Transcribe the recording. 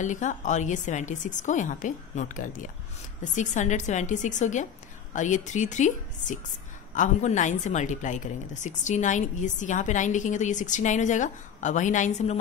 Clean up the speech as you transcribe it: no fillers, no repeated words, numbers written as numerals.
लिखा और ये 76 को यहाँ पे नोट कर दिया, तो 676 हो गया और ये 336। अब हमको 9 से मल्टीप्लाई करेंगे तो 69, ये यहाँ पे 9 लिखेंगे तो ये 69 हो जाएगा और वही 9 से हम लोग।